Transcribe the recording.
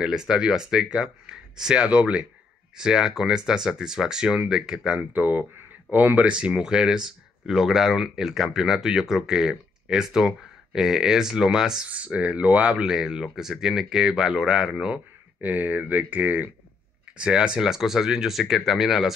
El Estadio Azteca sea doble, sea con esta satisfacción de que tanto hombres y mujeres lograron el campeonato. Y yo creo que esto es lo más loable, lo que se tiene que valorar, ¿no? De que se hacen las cosas bien. Yo sé que también a las